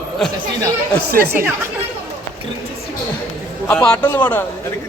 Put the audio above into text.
ആ പാട്ടൊന്ന് പാടാ.